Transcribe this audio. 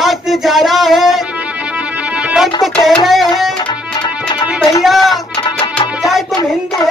से जा रहा है। संत कह रहे हैं कि भैया चाहे तुम हिंदू हो।